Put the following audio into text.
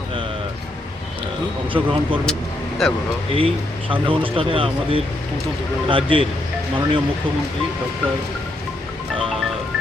অংশগ্রহণ করবেন। এই সান্ধ্য অনুষ্ঠানে আমাদের রাজ্যের মাননীয় মুখ্যমন্ত্রী ডক্টর।